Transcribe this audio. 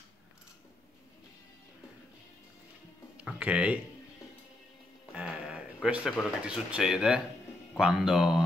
Ok, questo è quello che ti succede quando